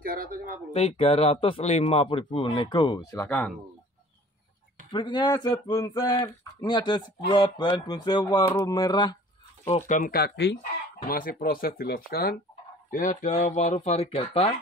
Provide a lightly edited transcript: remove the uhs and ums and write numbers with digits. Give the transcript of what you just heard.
350.000 nego, silakan. Berikutnya set bonsai. Ini ada sebuah bahan bonsai waru merah program kaki, masih proses dilakukan. Ini ada waru variegata.